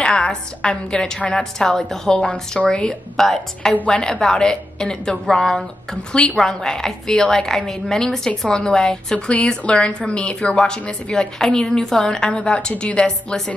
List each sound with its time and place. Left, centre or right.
0.0 s a woman's voice: centre
3.2 s a woman's voice: centre
3.8 s a woman's voice: centre